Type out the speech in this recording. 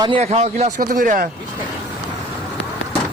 বানিয়ে খাওয়া গ্লাস কত করে?